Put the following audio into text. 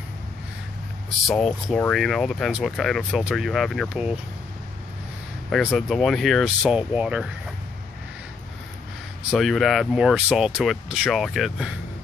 Salt, chlorine, it all depends what kind of filter you have in your pool. Like I said, the one here is salt water. So you would add more salt to it to shock it.